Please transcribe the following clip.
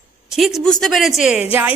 ঠিক বুঝতে পেরেছে যে।